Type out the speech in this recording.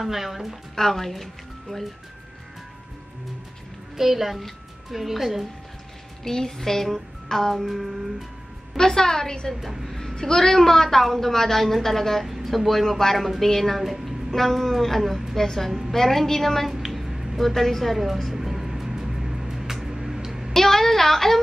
Ngayon? Ah, ngayon. Wala. Kailan? Yung recent? Recent, basta recent lang. Siguro yung mga taong dumadaan lang talaga sa buhay mo para magbigay ng ano, lesson. Pero hindi naman totally seryoso. Ganun. Yung ano lang, alam.